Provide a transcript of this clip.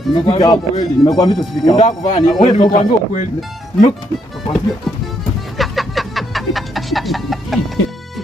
Nimekuambia ukweli. Nimekwambia tusifike hapo. Unataka kufanya nini? Wewe toka. Nimekuambia ukweli. Nimekwambia.